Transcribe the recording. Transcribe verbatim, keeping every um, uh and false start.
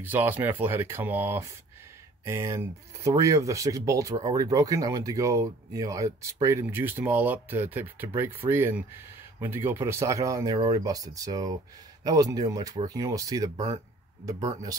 Exhaust manifold had to come off, and three of the six bolts were already broken. I went to go, you know, I sprayed and juiced them all up to, to, to break free, and went to go put a socket on, and they were already busted. So that wasn't doing much work. You can almost see the burnt, the burntness.